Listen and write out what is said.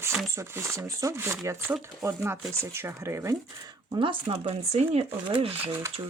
700, 800, 900, 1000 гривень. У нас на бензині лежить.